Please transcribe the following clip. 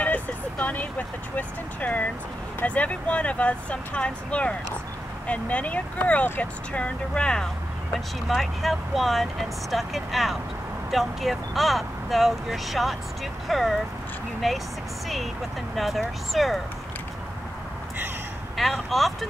Tennis is funny with the twists and turns, as every one of us sometimes learns. And many a girl gets turned around when she might have won and stuck it out. Don't give up, though your shots do curve. You may succeed with another serve. Often.